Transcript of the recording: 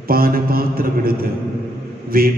പാനപാത്രമെടുത്ത് വീണ്ടും.